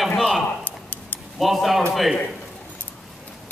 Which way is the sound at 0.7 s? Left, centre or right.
Left.